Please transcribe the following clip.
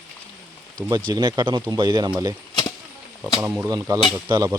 ತುಂಬ ಜಿಗಣೆ ಕಾಟನೂ ತುಂಬ ಇದೆ ನಮ್ಮಲ್ಲಿ. ಪಾಪ ನಮ್ಮ ಹುಡುಗನ ಕಾಲಲ್ಲಿ ರಕ್ತ ಎಲ್ಲ.